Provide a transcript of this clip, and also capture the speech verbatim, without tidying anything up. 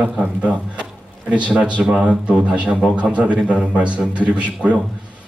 생각합니다. 시간이 지났지만 또 다시 한번 감사드린다는 말씀 드리고 싶고요.